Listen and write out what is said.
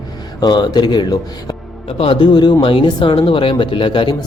തരികയുള്ളൂ. അപ്പോൾ അത് ഒരു മൈനസ് ആണെന്ന് പറയാൻ പറ്റില്ല. കാര്യം.